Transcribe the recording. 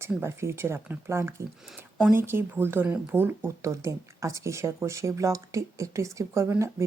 বা ফিউচারে আপনার প্ল্যান কি? অনেকেই ভুল ধরনের ভুল উত্তর দেন। আজকে শেয়ার করছি সেই ব্লগটি, একটু স্কিপ করবেন না।